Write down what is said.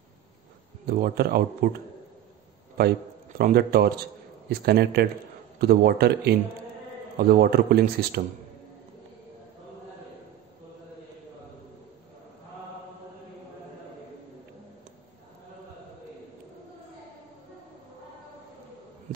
The water output pipe from the torch is connected to the water in of the water cooling system.